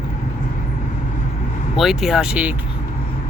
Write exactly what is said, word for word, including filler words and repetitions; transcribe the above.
ঐতিহাসিক।